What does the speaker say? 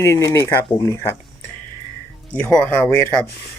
นี่ครับผมนี่ครับ ยี่ห้อฮาเวสครับ